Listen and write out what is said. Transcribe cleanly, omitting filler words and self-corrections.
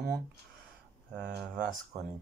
وصل کنیم.